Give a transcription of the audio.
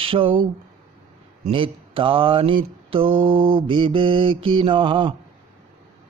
নিত্যানিত্য বিবেকিনঃ।